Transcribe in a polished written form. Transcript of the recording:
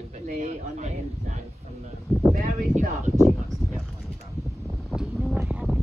Lay on the inside. Very soft. She wants to get one from. Do you know what happened?